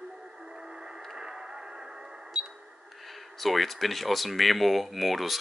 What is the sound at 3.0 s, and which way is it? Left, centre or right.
Speech, centre.